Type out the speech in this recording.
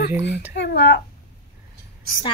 Ringawt.